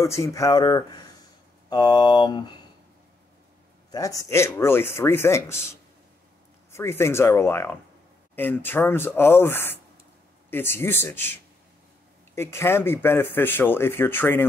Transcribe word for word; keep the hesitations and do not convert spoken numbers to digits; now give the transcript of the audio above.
Protein powder. Um, that's it, really. Three things. Three things I rely on. In terms of its usage, it can be beneficial if you're training.